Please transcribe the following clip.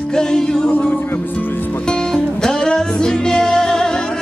До размера.